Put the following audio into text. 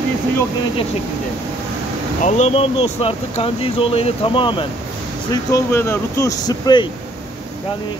Neredeyse yok denecek şekilde. Allah'ım hamdolsun artık kanca izi olayını tamamen sıvı torbaya rutuş, sprey yani.